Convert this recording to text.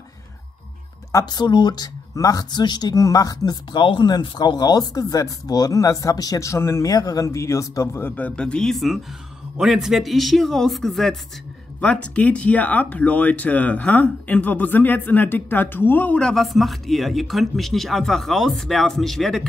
absolut machtsüchtigen, machtmissbrauchenden Frau rausgesetzt wurden. Das habe ich jetzt schon in mehreren Videos bewiesen. Und jetzt werde ich hier rausgesetzt. Was geht hier ab, Leute? Ha? Wo sind wir jetzt, in der Diktatur oder was macht ihr? Ihr könnt mich nicht einfach rauswerfen. Ich werde